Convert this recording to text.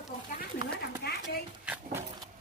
Còn cá nữa, làm cá đi.